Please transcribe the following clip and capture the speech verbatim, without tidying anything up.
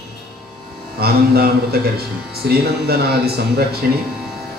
ఆనందామృతకర్షిణి శ్రీనందనాది సంరక్షిణి.